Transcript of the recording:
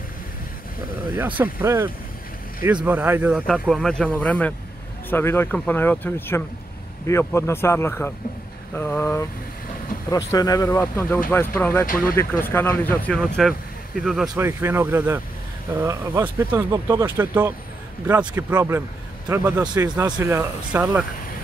Ja sam pre izbora, ajde da tako omeđamo vreme, sa Vidojkom Panajotovićem bio podno Sarlaha. Prosto je neverovatno da u 21. veku ljudi kroz kanalizacionu cev idu do svojih vinograda. Vas pitam zbog toga što je to gradski problem. Treba da se iz naselja Sarlah.